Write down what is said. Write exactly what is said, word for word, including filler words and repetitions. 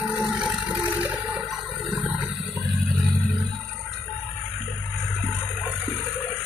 (no speech)